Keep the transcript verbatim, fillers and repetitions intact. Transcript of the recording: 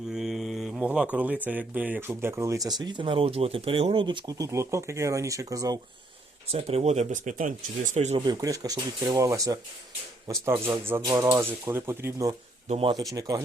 Могла кролиця, якби, якщо буде кролиця сидіти, народжувати, перегородочку, тут лоток, як я раніше казав, все приводить без питань. Через той зробив кришка, щоб відкривалася ось так за, за два рази, коли потрібно до маточника.